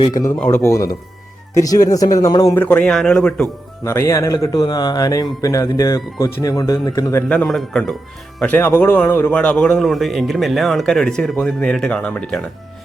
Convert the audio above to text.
ഉപയോഗിക്കുന്നതും അവിടെ പോകുന്നതും. തിരിച്ചു വരുന്ന സമയത്ത് നമ്മുടെ മുമ്പിൽ കുറേ ആനകൾ പെട്ടു. നിറയെ ആനകൾ കിട്ടു. ആനയും പിന്നെ അതിന്റെ കൊച്ചിനെയും കൊണ്ട് നിൽക്കുന്നതെല്ലാം നമ്മൾ കണ്ടു. പക്ഷേ അപകടമാണ്, ഒരുപാട് അപകടങ്ങളുണ്ട്. എങ്കിലും എല്ലാ ആൾക്കാരും അടിച്ചു കയറി പോകുന്നത് ഇത് നേരിട്ട് കാണാൻ വേണ്ടിയിട്ടാണ്.